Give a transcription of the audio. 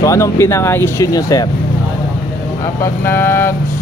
So anong pinaka-issue nyo, sir? Pag nag